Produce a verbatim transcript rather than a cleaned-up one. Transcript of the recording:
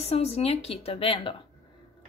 Aqui, tá vendo, ó?